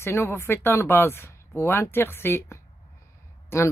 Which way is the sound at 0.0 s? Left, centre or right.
Left.